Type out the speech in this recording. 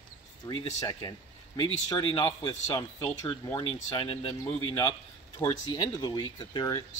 3 the second. Maybe starting off with some filtered morning sun and then moving up towards the end of the week that there